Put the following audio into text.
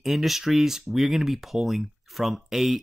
Industries, we're going to be pulling from a